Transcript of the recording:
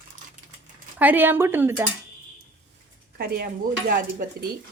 കരിയാമ്പ് ഇട്ടിട്ടുണ്ടാ. കരിയാമ്പു, ജാതിപത്രി.